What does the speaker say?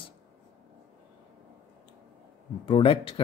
Product.